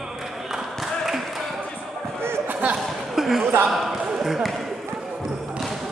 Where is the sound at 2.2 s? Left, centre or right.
Right.